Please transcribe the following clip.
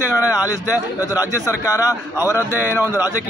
ಆಲಿಸದೆ ಇವತ್ತು ರಾಜ್ಯ ಸರ್ಕಾರ ಅವರದ್ದೇ ಏನೋ ಒಂದು ರಾಜಕೀಯ.